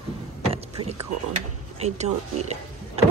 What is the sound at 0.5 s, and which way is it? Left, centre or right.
Rowboat, right.